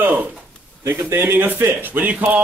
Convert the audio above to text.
Think of naming a fish. What do you call